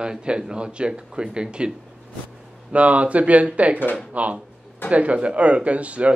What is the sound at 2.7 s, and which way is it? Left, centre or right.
Speech, right.